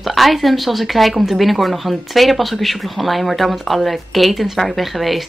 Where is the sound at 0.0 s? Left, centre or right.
Centre.